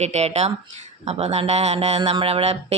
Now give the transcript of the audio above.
കേട്ടോ. അപ്പോൾ നമ്മളവിടെ.